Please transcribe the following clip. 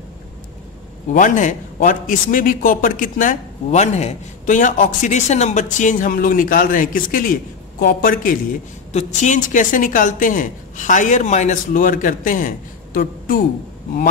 1 है और इसमें भी कॉपर कितना है, 1 है। तो यहाँ oxidation number change हम लोग निकाल रहे हैं किसके लिए, कॉपर के लिए। तो चेंज कैसे निकालते हैं, higher minus lower करते हैं, तो 2।